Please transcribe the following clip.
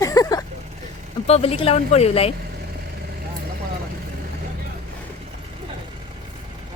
Public लावून पळवलाय.